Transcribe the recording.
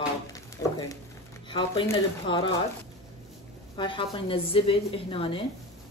Okay، حاطين البهارات هاي، حاطين الزبد هنا.